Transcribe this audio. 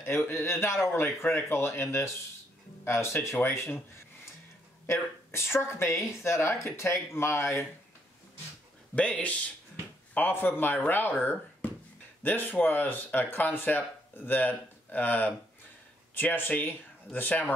It's not overly critical in this situation. It struck me that I could take my base off of my router. This was a concept that Jesse, the